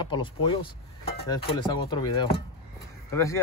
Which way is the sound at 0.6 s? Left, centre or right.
Left.